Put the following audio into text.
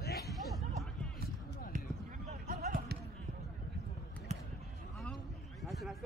Nice, nice.